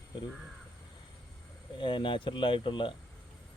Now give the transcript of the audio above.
ഒരു നാച്ചുറലായിട്ടുള്ള.